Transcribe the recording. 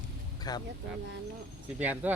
ครับ เฮ็ดตรงงานเนาะ สิแม่นตัว